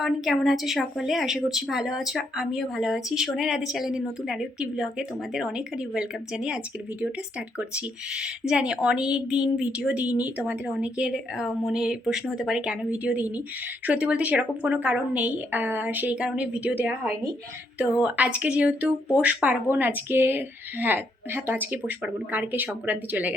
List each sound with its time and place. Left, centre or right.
0.0 s a woman's voice: centre
12.9 s speech: right
19.7 s a woman's voice: right